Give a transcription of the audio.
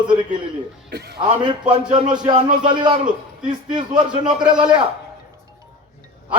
केलेली आहे. आम्ही 95-96 साली लागलो, 30-30 वर्ष नोकऱ्या झाल्या.